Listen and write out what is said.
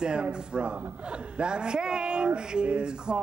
Stems from. That Change is.